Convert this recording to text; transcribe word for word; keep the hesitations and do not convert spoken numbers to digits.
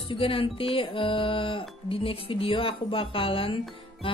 Juga nanti uh, di next video aku bakalan.